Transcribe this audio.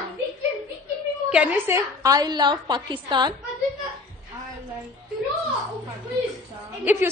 Can you say, "I love Pakistan"? I like Pakistan. If you